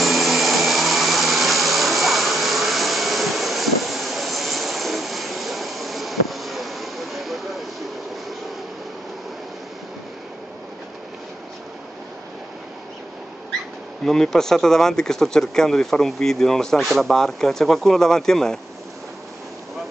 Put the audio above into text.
Non mi passate davanti che sto cercando di fare un video nonostante la barca. C'è qualcuno davanti a me?